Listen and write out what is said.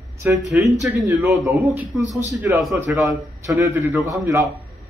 제 개인적인 일로 너무 기쁜 소식이라서 제가 전해드리려고 합니다.